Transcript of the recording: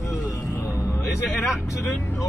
Is it an accident or